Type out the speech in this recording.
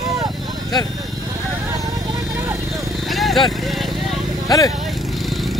चल चल चल।